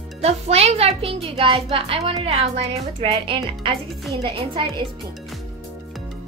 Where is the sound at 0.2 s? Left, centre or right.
Centre.